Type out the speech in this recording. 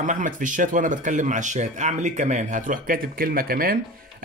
عم أحمد في الشات وأنا بتكلم مع الشات. اعمل إيه كمان؟ هتروح كاتب كلمة كمان.